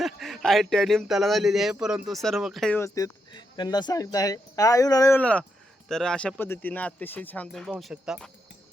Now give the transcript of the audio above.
ITI निमताला झालेली आहे, परंतु सर्व काही व्यवस्थित त्यांना सांगत आहे. हा, येऊ येऊ. तर अशा पद्धतीनं अतिशय छान तुम्ही पाहू शकता.